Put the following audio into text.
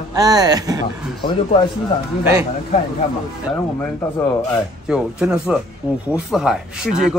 哎，啊，我们就过来欣赏欣赏，反正看一看嘛。反正我们到时候哎，就真的是五湖四海，世界各。